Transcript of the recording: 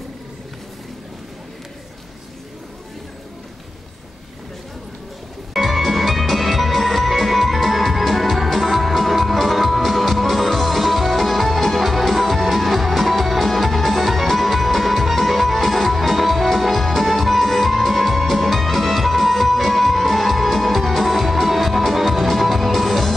(no speech)